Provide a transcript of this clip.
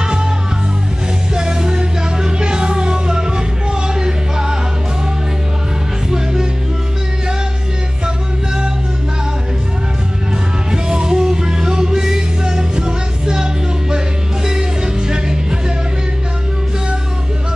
Staring down the barrel of a 45, swimming through the ashes of another life. No real reason to accept the way things have changed. Staring down the barrel.